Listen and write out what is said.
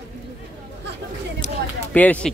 Persik.